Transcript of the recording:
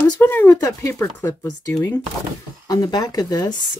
I was wondering what that paper clip was doing on the back of this.